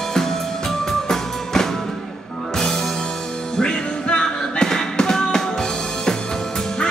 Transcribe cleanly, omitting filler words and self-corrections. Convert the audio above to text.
Driven by the backbone.